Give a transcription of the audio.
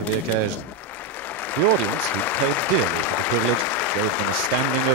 The occasion. The audience, who paid dearly for the privilege, gave them a standing